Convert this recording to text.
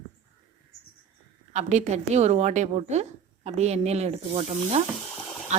அப்படியே தட்டி ஒரு ஓட்டையை போட்டு அப்படியே எண்ணெயில் எடுத்து போட்டோம்னா.